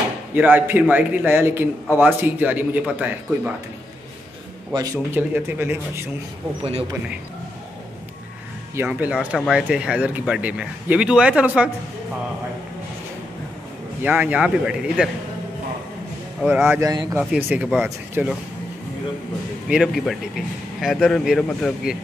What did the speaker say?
यार आज फिर माइक नहीं लाया, लेकिन आवाज़ ठीक जा रही है, मुझे पता है, कोई बात नहीं। वाशरूम चले जाते हैं पहले, वाशरूम ओपन है, ओपन है। यहाँ पे लास्ट टाइम आए थे हैदर की बर्थडे में, ये भी तू आया था ना उस वक्त? हाँ, यहाँ पे बैठे थे इधर, और आज आए हैं काफ़ी अरसे के बाद। चलो मीरब की बर्थडे पे, हैदर और मेरा मतलब कि।